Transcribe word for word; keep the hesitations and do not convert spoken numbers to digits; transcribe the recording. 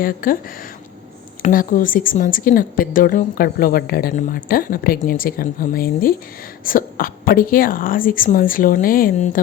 అయ్యాక నాకు సిక్స్ మంత్స్కి నాకు పెద్దోడు కడుపులో పడ్డాడు అనమాట. నా ప్రెగ్నెన్సీ కన్ఫర్మ్ అయింది. సో అప్పటికే ఆ సిక్స్ మంత్స్లోనే ఎంత.